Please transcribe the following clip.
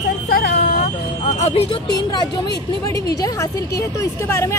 Sir, अभी जो 3 राज्यों में इतनी बड़ी विजय हासिल की है, तो इसके बारे में।